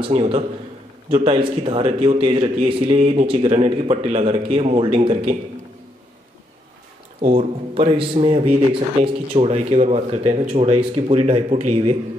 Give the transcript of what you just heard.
नहीं होता। जो टाइल्स की धार रहती है वो तेज़ रहती है, इसीलिए ये नीचे ग्रेनाइट की पट्टी लगा रखी है मोल्डिंग करके। और ऊपर इसमें अभी देख सकते हैं इसकी चौड़ाई की अगर बात करते हैं तो चौड़ाई इसकी पूरी 2.5 फुट ली हुई है।